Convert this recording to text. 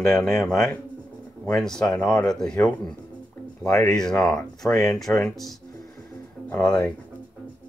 Down there, mate. Wednesday night at the Hilton. Ladies' night. Free entrance. And I think